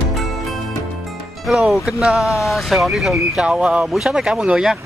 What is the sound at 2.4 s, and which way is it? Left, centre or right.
Speech, centre.